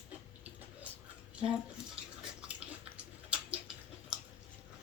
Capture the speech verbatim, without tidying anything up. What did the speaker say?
แซ่บ.